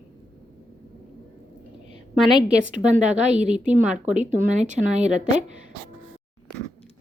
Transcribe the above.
ಮನೆಗೆ ಗೆಸ್ಟ್ ಬಂದಾಗ ಈ ರೀತಿ ಮಾಡಿಕೊಡಿ, ತುಂಬಾ ಚೆನ್ನಾಗಿರುತ್ತೆ.